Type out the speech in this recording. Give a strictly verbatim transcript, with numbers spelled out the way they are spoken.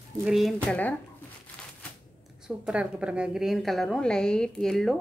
Green colour சூப்பராக இருக்குது பாருங்கள். க்ரீன் கலரும் லைட் எல்லோ.